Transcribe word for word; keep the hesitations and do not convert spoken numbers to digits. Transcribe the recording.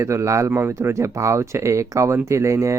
તો લાલમાં મિત્રો જે ભાવ છે એ એકાવનથી લઈને.